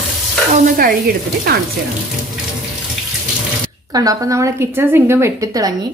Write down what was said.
ഒന്ന് കഴുകിയെടുത്തിട്ട് കാണിച്ചു തരാം. കണ്ടോ, അപ്പം നമ്മുടെ കിച്ചൺ സിങ്ക് വെട്ടിത്തിളങ്ങി.